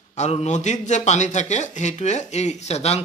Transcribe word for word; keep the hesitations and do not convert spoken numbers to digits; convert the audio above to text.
আৰু নদীত যে পানী থাকে, সেইটোৱে এই ছেদাং।